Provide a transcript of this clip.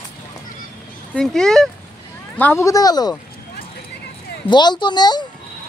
পিঙ্কি, মাহবু কোথায় গেল? বল তো নেই।